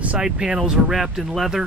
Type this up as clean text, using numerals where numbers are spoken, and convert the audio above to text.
Side panels are wrapped in leather.